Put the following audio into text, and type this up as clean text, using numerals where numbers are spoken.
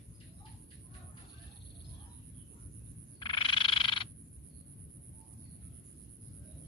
(no speech)